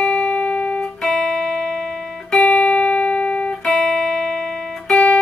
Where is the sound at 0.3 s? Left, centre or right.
Left.